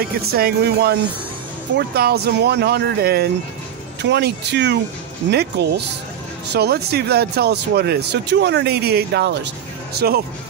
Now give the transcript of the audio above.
It's saying we won 4,122 nickels. So let's see if that tells us what it is. So $288. So